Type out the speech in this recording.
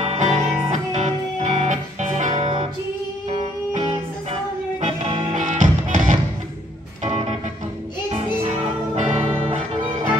His will. So to Jesus all your days. It's the only